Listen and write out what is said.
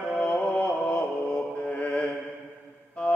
Open.